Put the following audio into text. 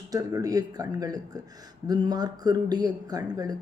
துஷ்டர்களுடைய கண்களுக்கு, துன்மார்க்கருடைய கண்களுக்கு.